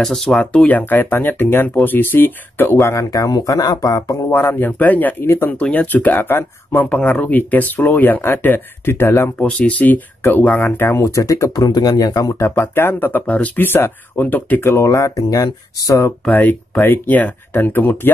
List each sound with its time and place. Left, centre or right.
0.0 s speech: centre
0.4 s speech: centre; by 4.2 s left
4.3 s speech: left
5.6 s speech: left
9.4 s speech: centre
11.0 s speech: left
11.5 s speech: left
14.6 s speech: left
14.9 s speech: left
16.3 s speech: left